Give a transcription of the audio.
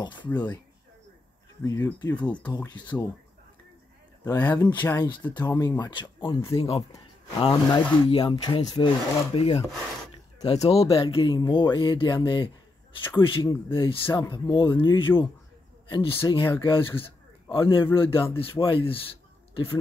Off, really. Beautiful torque you saw. But I haven't changed the timing much on thing. I've made the transfers a lot bigger. So it's all about getting more air down there, squishing the sump more than usual, and just seeing how it goes, because I've never really done it this way. There's different